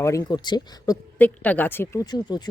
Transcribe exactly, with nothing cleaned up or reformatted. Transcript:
Flowering করছে প্রত্যেকটা গাছে প্রচুর প্রচুর।